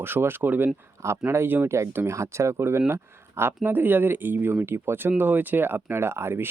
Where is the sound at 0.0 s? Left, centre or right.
Right.